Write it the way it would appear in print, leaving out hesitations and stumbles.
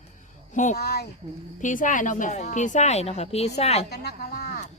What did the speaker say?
หก พี่ชายเนาะแม่ พี่ชายเนาะค่ะ พี่ชาย กันนาคราช